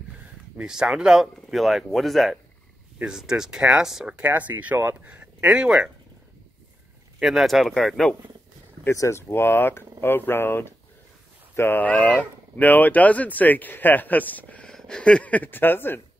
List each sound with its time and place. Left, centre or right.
0.6 s speech: centre
4.1 s speech: right
5.5 s speech: centre
7.2 s speech: centre
8.8 s speech: left
11.9 s speech: centre
14.7 s speech: centre; by 16.0 s left